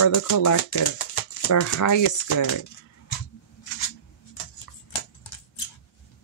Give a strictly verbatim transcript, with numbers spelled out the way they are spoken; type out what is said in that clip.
For the collective, their highest good.